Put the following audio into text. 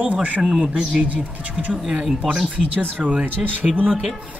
ভার্সনের মধ্যে যেই কিছু কিছু ইম্পর্ট্যান্ট ফিচার্স রয়েছে সেগুলোকে।